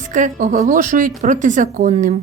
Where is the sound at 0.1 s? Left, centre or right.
Right.